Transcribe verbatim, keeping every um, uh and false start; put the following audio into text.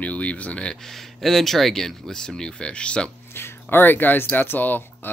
New leaves in it, and then try again with some new fish. So, all right, guys, that's all. Uh,